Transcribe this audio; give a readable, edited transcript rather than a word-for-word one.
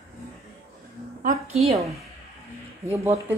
Aqui, ó. Eu boto pelo